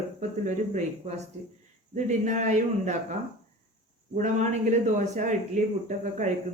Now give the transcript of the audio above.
എളുപ്പത്തിലൊരു breakfast. ഇത് ഡിന്നറായും ഉണ്ടാക്കാം. ഗുണമാണെങ്കിൽ ദോശ, ഇഡ്ഡലി, പുട്ടൊക്കെ കഴിക്കും.